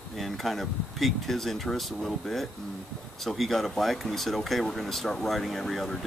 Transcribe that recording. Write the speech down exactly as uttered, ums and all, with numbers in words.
And kind of piqued his interest a little bit. And so he got a bike, and we said, okay, we're gonna start riding every other day.